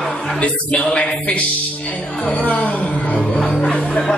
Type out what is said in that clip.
They smell like fish and crab.